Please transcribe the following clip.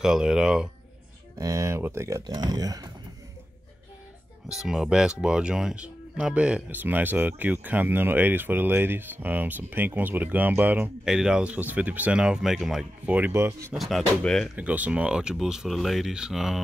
Color at all. And what they got down here? Some basketball joints. Not bad. Some nice cute Continental 80s for the ladies. Some pink ones with a gum bottom. $80 plus 50% off, make them like 40 bucks. That's not too bad. There go some more Ultraboost for the ladies.